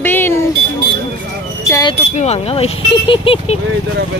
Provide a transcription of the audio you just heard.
बिन चाय तो पीवांगा भाई।